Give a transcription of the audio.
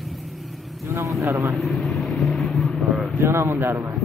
جونمون در اومد. آره. جونمون در اومد.